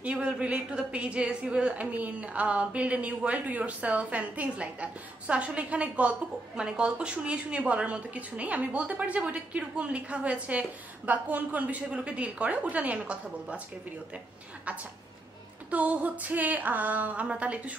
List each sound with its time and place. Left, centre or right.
0.0 s a woman's voice: centre
15.7 s a woman's voice: right